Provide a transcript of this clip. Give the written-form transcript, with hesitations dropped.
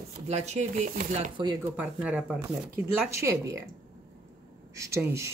Dla ciebie i dla twojego partnera, partnerki. Dla ciebie.